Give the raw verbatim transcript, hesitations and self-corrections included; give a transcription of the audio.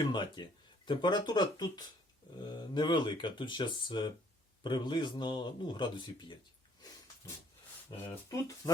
Кімнаті. Температура тут е, невелика, тут зараз приблизно, ну, градусів п'ять. Е, Тут на